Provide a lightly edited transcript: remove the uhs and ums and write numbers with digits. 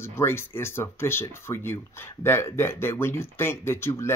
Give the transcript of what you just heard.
Grace is sufficient for you. That when you think that you've let